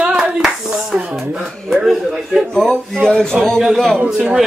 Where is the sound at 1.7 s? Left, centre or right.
Centre.